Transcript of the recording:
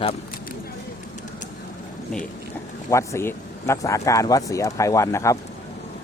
ครับ นี่ วัดศรีรักษาการวัดศรีอภัยวันนะครับ